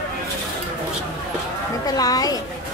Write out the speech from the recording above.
ไม่เป็นไร